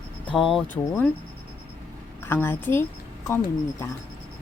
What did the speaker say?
더 좋은 강아지 껌입니다.